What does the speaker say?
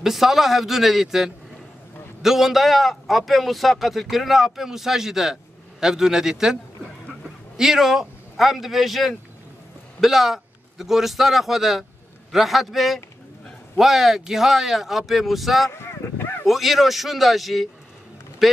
Bi sala hevdû nedîtin. Di windaya Apê Musa qetilkirina Apê Musa jî de hevdû nedîtin. Îro em dibêjin bila di goristana xwe de rehet bê, waye gihaye Apê Musa û îro şûnda jî.